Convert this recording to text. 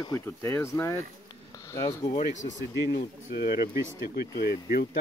Които те я знаят. Аз говорих с един от арабистите, който е бил там.